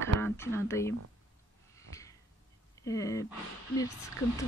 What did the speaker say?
Karantinadayım. Bir sıkıntı.